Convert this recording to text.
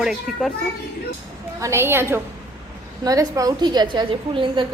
મોડેકથી કરશું. અને અહીંયા જો નરેશ પણ ઉઠી ગયા છે. આજે ફૂલ નીંદર.